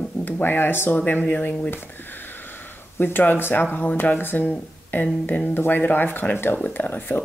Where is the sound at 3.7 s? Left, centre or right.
Left.